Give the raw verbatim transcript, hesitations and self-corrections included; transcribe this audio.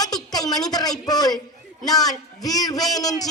வேடிக்கை மனிதரைப் போல் நான் வீழ்வேன் என்று.